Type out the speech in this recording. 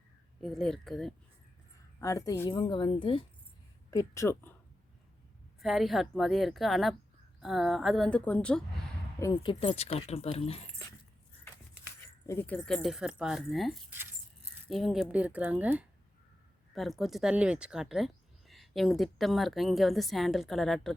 இதில் இருக்குது. அடுத்து இவங்க வந்து பெட்ரு ஃபேரி ஹார்ட் மாதிரியே இருக்குது. ஆனால் அது வந்து கொஞ்சம் எங்கள் கிட்ட வச்சு காட்டுறேன் பாருங்கள். இதுக்கு இதுக்கு டிஃபர் பாருங்கள். இவங்க எப்படி இருக்கிறாங்க பாருங்க. கொஞ்சம் தள்ளி வச்சு காட்டுறேன். இவங்க திட்டமாக இருக்காங்க. இங்கே வந்து சாண்டல் கலராட்டு.